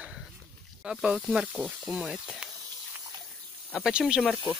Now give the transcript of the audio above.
Папа вот морковку моет. А почем же морковка?